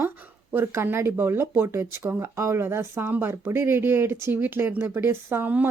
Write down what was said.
ஒரு கண்ணாடி பவுலில் போட்டு வச்சுக்கோங்க. அவ்வளோதான், சாம்பார் பொடி ரெடி ஆகிடுச்சு. வீட்டில் இருந்தபடியே செம்ம.